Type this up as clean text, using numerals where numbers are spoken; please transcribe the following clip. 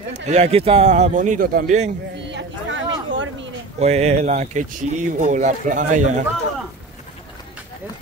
Y aquí está bonito también. Sí, aquí está mejor, mire. Huela, qué chivo la playa.